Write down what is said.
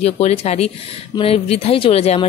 করে ছাড়ি, মানে বৃথাই চলে যায় আমার।